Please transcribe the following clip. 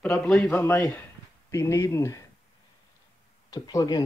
But I believe I may be needing to plug in